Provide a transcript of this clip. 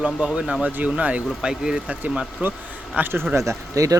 লম্বা হবে, নামাজিও না। আর এগুলো পাইকারি রেট থাকছে মাত্র 800 টাকা। তো এটার